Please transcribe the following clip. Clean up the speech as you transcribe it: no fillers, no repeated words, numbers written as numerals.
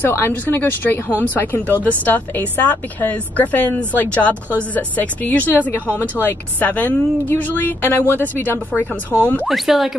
So I'm just gonna go straight home so I can build this stuff ASAP because Griffin's like job closes at 6, but he usually doesn't get home until like 7 usually. And I want this to be done before he comes home. I feel like I'm